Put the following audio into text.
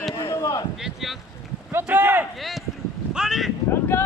Piotrek! Bramka!